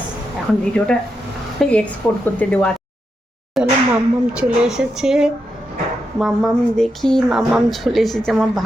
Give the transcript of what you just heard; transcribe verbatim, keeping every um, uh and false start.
এখন ভিডিওটা এক্সপোর্ট করতে দেওয়া। চলো, মাম্মাম চলে এসেছে। মাম্মাম দেখি, মাম্মাম চলে এসেছে আমার।